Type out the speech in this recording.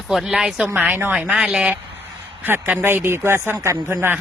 ฝนลายสมหมายหน่อยมาแล้ว ฮักกันไว้ดีกว่าซังกันเพิ่นว่า